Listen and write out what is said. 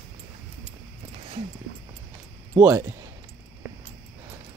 What?